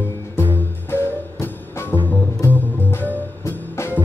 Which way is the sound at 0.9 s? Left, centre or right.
Left.